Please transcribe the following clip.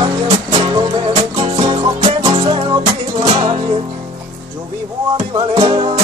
No me den consejos que no se lo pido a nadie. Yo vivo a mi manera.